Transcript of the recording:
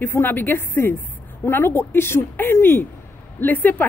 If una bin gɛt sɛns, una nɔ go issue ɛni laissez-passer.